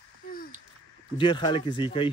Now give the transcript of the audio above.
ډېر خلک یې ضایع کوي.